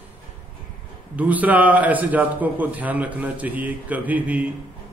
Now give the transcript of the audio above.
दूसरा, ऐसे जातकों को ध्यान रखना चाहिए कभी भी।